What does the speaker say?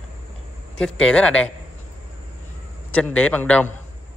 Thiết kế rất là đẹp. Chân đế bằng đồng.